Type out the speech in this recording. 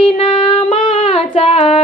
नामाचा.